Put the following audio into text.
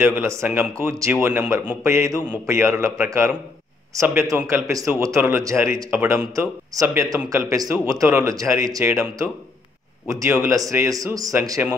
ఉద్యోగుల సంఘంకు GO number 35, 36ల ప్రకారం సభ్యత్వం కల్పిస్తూ ఉత్తర్వులు జారీ చేయడంతో ఉద్యోగుల శ్రేయస్సు, సంక్షేమం.